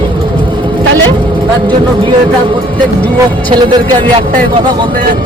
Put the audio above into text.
তাহলে তার জন্য বিয়েটা প্রত্যেক যুবক ছেলেদেরকে আমি একটাই কথা বলতে যাচ্ছি।